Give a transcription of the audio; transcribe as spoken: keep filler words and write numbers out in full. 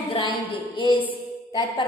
Grind. Yes, that.